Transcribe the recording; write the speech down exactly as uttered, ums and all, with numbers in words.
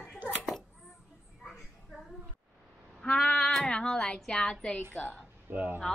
哈，然后来加这个。对啊。然后。